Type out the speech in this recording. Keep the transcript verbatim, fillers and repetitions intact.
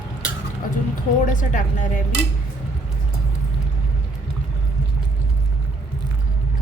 अजून थोडंसं टाकणार आहे मी.